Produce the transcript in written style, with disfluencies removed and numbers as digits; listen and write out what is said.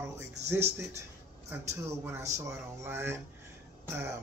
Existed until when I saw it online.